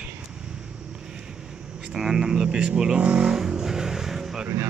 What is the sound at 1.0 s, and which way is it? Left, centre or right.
Vehicle, right.